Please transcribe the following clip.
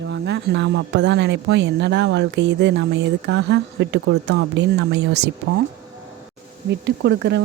நாம் அப்போ தான் நினைப்போம், என்னடா வாழ்க்கை இது, நாம் எதுக்காக விட்டு கொடுத்தோம் அப்படின்னு நம்ம யோசிப்போம். விட்டு கொடுக்குறவன்.